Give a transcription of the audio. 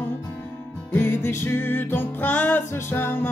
Et déchu ton prince charmant.